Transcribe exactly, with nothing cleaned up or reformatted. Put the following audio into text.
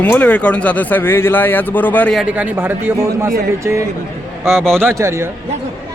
अमोल वेळ काढून जाधव साहेब वेळ दिला. याचबरोबर या ठिकाणी भारतीय बौद्ध महासभेचे अ, बौद्धाचार्य.